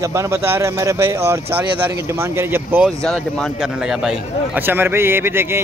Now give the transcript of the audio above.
गब्बन बता रहे हैं मेरे भाई, और 40,000 की डिमांड करें, ये बहुत ज़्यादा डिमांड करने लगा भाई। अच्छा मेरे भाई ये भी देखें।